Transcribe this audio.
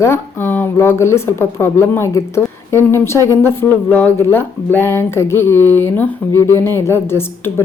ವ್ಲಾಗಲ್ಲಿ ಸ್ವಲ್ಪ ಪ್ರಾಬ್ಲಮ್ ಆಗಿತ್ತು. 8 ನಿಮಿಷ ಆಗಿಂದ ಫುಲ್ ವ್ಲಾಗ್ ಎಲ್ಲ ಬ್ಲ್ಯಾಂಕ್ ಆಗಿ ಏನು ವೀಡಿಯೋನೇ ಇಲ್ಲ, ಜಸ್ಟ್.